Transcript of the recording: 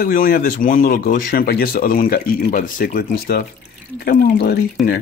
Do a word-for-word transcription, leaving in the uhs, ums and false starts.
We only have this one little ghost shrimp. I guess the other one got eaten by the cichlids and stuff. Come on, buddy. In there.